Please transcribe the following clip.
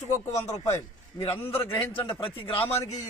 100 రూపాయలు. మీరందరూ గ్రహించండి, ప్రతి గ్రామానికి.